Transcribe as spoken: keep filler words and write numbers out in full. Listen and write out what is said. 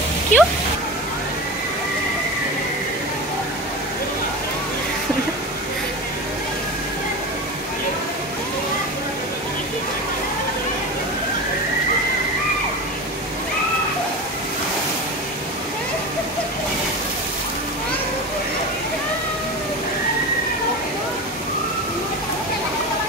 क्यों?